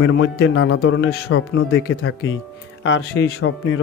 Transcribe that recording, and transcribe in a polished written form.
মধ্যে নানা ধরনের স্বপ্ন দেখে থাকি, আর সেই স্বপ্নের।